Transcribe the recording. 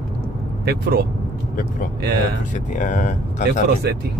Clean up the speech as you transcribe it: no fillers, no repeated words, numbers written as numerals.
100%. 100%. 예. 풀 세팅. 예, 100% 세팅.